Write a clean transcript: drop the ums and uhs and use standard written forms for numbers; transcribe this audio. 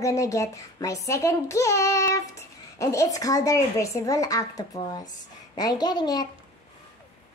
Gonna get my second gift, and it's called the Reversible Octopus. Now I'm getting it.